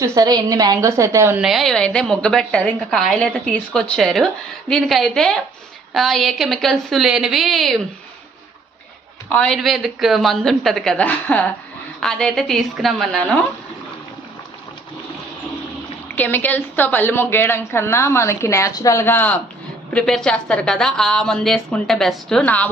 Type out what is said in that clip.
చూసారా ఎన్ని మ్యాంగోస్ అయితే ఉన్నాయో. ఇవైతే మొగ్గబెట్టారు, ఇంకా కాయలు అయితే తీసుకొచ్చారు. దీనికైతే ఏ కెమికల్స్ లేనివి ఆయుర్వేదిక్ మందు ఉంటుంది కదా, అదైతే తీసుకున్నామన్నాను. కెమికల్స్తో పళ్ళు మొగ్గేయడం కన్నా మనకి న్యాచురల్గా ప్రిపేర్ చేస్తారు కదా, ఆ మందు వేసుకుంటే బెస్ట్. నా.